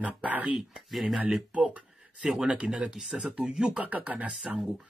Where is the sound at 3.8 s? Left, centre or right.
Right.